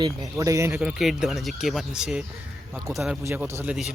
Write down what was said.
ওটা জানি না, কোনো ক্রেডিট দেওয়া নেই যে কে বানিয়েছে বা কোথাকার পূজা কত সালে দিয়েছিল।